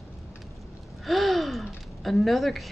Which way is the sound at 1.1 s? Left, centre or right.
Centre.